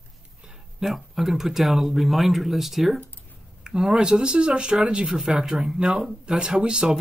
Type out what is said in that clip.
Now, I'm going to put down a reminder list here. All right, so this is our strategy for factoring. Now, that's how we solve.